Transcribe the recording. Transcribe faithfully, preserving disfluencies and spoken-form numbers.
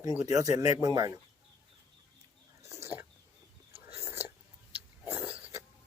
กินก๋วยเตี๋ยวเส้นเล็กเมืองใหม่